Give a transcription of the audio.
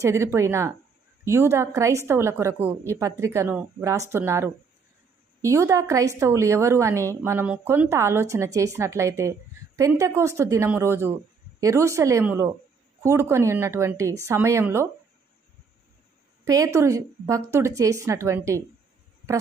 చెదిరిపోయిన యూదా క్రైస్తవుల కొరకు ఈ పత్రికను వ్రాస్తున్నారు. యూదా క్రైస్తవులు ఎవరు అని మనము కొంత ఆలోచన చేసినట్లయితే, పెంతెకోస్తు దినము రోజు యెరూషలేములో కూడుకొని ఉన్నటువంటి సమయంలో పేతురు భక్తుడు చేసినటువంటి